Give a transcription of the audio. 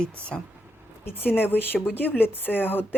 І ці найвищі будівлі – це готель.